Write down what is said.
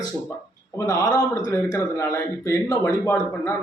Super. அப்போ இந்த 6ஆம் இடத்துல இருக்கிறதுனால இப்போ என்ன வழிபாடு பண்ணால்